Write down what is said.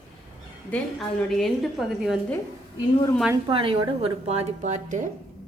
தென் அதனுடைய எண்டு பகுதி வந்து இன்னொரு மண்பானையோட ஒரு பாதி பார்ட்டு.